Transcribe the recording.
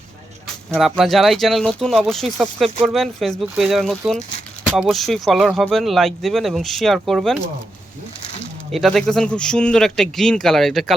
আর আপনারা যারা এই চ্যানেল নতুন অবশ্যই সাবস্ক্রাইব করবেন, ফেসবুক পেজ যারা নতুন অবশ্যই ফলোয়ার হবেন, লাইক দেবেন এবং শেয়ার করবেন। এটা দেখতেছেন খুব সুন্দর একটা গ্রিন কালার, এটা।